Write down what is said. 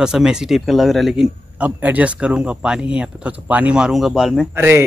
थोड़ा सा मैसी टाइप का लग रहा है, लेकिन अब एडजस्ट करूंगा। पानी है यहाँ पे, थोड़ा सा पानी मारूंगा बाल में। अरे।